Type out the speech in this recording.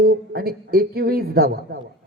आणि 21 धावा.